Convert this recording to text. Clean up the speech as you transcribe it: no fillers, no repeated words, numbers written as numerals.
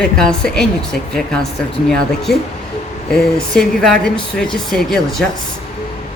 Frekansı en yüksek frekanstır dünyadaki. Sevgi verdiğimiz sürece sevgi alacağız.